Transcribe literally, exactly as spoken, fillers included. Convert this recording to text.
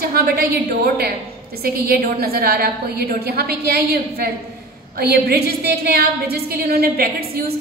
जहाँ बेटा ये डॉट है, जैसे कि ये डॉट नजर आ रहा है आपको, ये डॉट यहाँ पे क्या है, ये वेल। और ये ब्रिजेस देख लें आप, ब्रिजेस के लिए उन्होंने ब्रैकेट्स यूज।